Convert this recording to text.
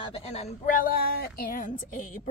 An umbrella and a